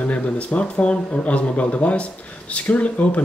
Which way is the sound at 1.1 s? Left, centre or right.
Left.